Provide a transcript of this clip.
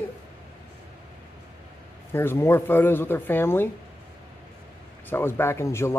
Here's more photos with her family. So that was back in July.